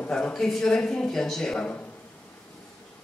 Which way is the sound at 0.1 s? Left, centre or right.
Centre.